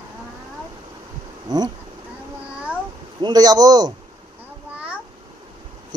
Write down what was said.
হুম? কোনটা যাবো?